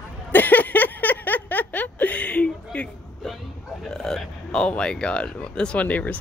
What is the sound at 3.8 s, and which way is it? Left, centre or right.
Speech, centre.